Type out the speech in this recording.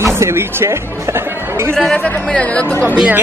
Ceviche. Muy rara esa combinación de tu comida.